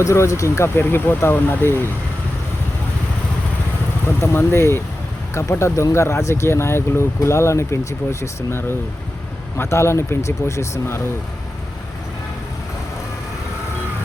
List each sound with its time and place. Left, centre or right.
0.0 s speech: left
4.2 s speech: left